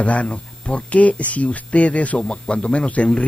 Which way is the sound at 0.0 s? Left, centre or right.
Left.